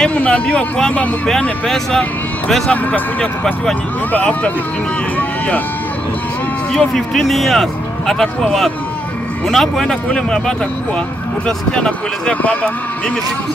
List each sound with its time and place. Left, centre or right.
0.1 s speech: centre
2.7 s speech: centre
6.7 s speech: centre; by 12.7 s left